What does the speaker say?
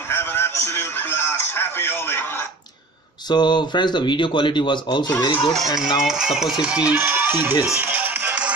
Have an absolute blast. Happy Holi. So friends, the video quality was also very good. And now suppose if we see this.